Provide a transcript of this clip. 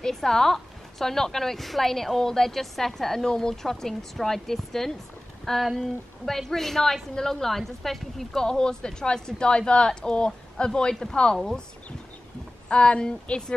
This up, so I'm not going to explain it all. They're just set at a normal trotting stride distance. But it's really nice in the Longlines, especially if you've got a horse that tries to divert or avoid the poles. It's a